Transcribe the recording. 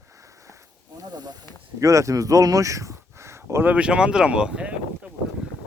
Ona da bakarız. Göletimiz dolmuş. Orada bir şamandıra mı o? Evet, orada burada.